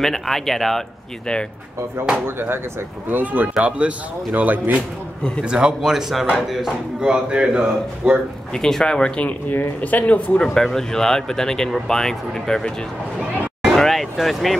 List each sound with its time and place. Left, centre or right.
0.0 s speech: centre
2.2 s speech: right; by 8.2 s centre
8.5 s speech: centre
9.5 s speech: left
10.4 s speech: centre
13.7 s vehicle: centre